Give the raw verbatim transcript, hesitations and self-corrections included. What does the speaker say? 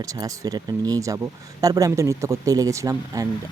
ছাড়া সোয়েটারটা নিয়েই যাব। তারপরে আমি তো নৃত্য করতেই লেগেছিলাম অ্যান্ড।